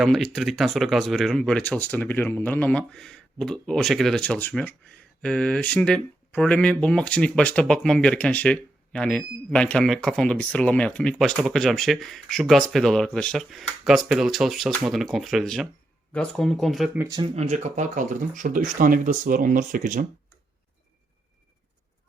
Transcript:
Ayağımla ittirdikten sonra gaz veriyorum. Böyle çalıştığını biliyorum bunların ama bu o şekilde de çalışmıyor. Şimdi problemi bulmak için ilk başta bakmam gereken şey, yani ben kendi kafamda bir sıralama yaptım. İlk başta bakacağım şey şu gaz pedalı arkadaşlar. Gaz pedalı çalışıp çalışmadığını kontrol edeceğim. Gaz kolunu kontrol etmek için önce kapağı kaldırdım. Şurada 3 tane vidası var, onları sökeceğim.